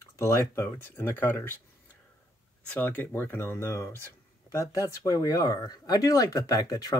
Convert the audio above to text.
The lifeboats and the cutters. So I'll get working on those. But that's where we are. I do like the fact that Trump